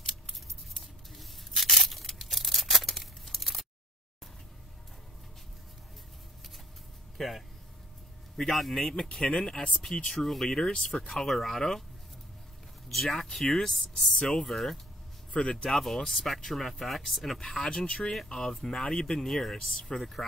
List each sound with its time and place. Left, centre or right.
1.6 s tearing: centre
7.2 s speech: centre
9.1 s speech: centre
10.1 s speech: centre
12.9 s speech: centre
14.1 s speech: centre
15.3 s speech: centre
15.7 s speech: centre
17.6 s speech: centre
18.1 s speech: centre